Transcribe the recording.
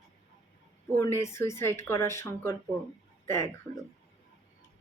পূর্ণের সুইসাইড করার সংকল্প ত্যাগ হলো।